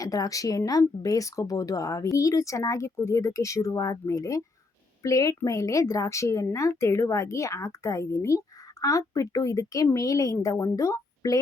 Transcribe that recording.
ದ್ರಾಕ್ಷಿಯನ್ನು ಬೇಯಿಸ್ಕೋಬೋದು. ಆವಿ ನೀರು ಚೆನ್ನಾಗಿ ಕುದಿಯೋದಕ್ಕೆ ಶುರುವಾದ ಮೇಲೆ ಪ್ಲೇಟ್ ಮೇಲೆ ದ್ರಾಕ್ಷಿಯನ್ನು ತೆಳುವಾಗಿ ಹಾಕ್ತಾ ಇದ್ದೀನಿ. ಹಾಕ್ಬಿಟ್ಟು ಇದಕ್ಕೆ ಮೇಲೆಯಿಂದ ಒಂದು ಪ್ಲೇಟ್.